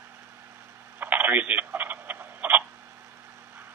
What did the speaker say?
Reset.